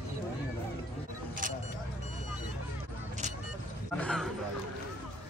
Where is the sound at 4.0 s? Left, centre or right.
Centre.